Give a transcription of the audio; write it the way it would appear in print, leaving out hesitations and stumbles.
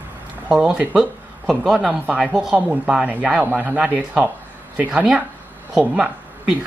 พอลงเสร็จปุ๊บผมก็นำไฟล์พวกข้อมูลปลาเนี่ยย้ายออกมาทางหน้าเดสก์ท็อปเสร็จคราวเนี้ยผมอ่ะปิด